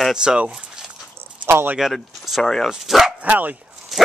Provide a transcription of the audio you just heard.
And so all I gotta, sorry, I was, Hallie.